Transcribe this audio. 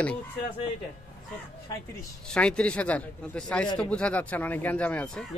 37,000। Size তো বোঝা যাচ্ছে না, অনেক গ্যাঞ্জামে আছে।